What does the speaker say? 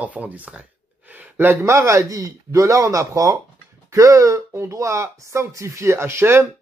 Enfants d'Israël. La Gemara a dit, de là on apprend que on doit sanctifier Hachem.